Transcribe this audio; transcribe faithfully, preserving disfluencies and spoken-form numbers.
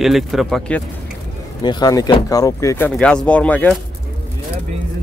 Elektropaket, mexanika korobka ekan. Gaz bormi aka? Ya, benzin.